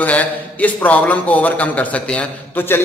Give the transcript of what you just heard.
है इस प्रॉब्लम को ओवरकम कर सकते हैं। तो चलिए।